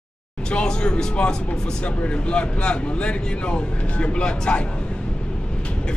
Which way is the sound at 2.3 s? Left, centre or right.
Left.